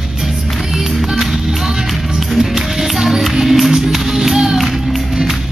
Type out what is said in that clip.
It's playing my heart, 'cause I believe in true love.